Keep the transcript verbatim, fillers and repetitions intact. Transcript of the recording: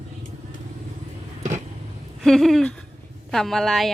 ทำอะไร